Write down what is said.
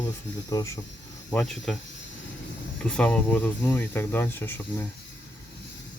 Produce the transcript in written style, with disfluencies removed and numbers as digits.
Для того, щоб бачити ту саму борозну і так далі, щоб не.